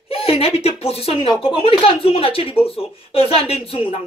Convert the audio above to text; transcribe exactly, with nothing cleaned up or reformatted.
Nayebi te position nini nakoba. Omoni ka nzungu na tie liboso, eza nde nzungu na.